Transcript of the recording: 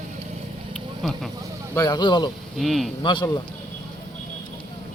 ভাই আসলে ভালো। মাশাল্লাহ।